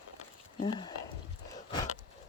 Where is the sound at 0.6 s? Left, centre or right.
Centre.